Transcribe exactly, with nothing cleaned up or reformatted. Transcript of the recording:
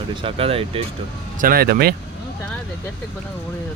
ನೋಡಿ, ಸಕ್ಕತ್ತಾಗಿ ಟೇಸ್ಟು ಚೆನ್ನಾಯ್ತಮ್ಮಿ. ಹ್ಞೂ, ಚೆನ್ನಾಗಿದೆ. ಟೇಸ್ಟಿಗೆ ಬಂದಾಗ.